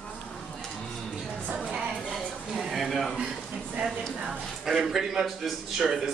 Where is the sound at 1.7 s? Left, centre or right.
Centre.